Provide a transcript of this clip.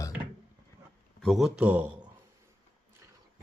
요것도.